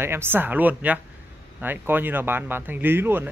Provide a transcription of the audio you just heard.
Đấy, em xả luôn nhá. Đấy, coi như là bán thanh lý luôn đấy.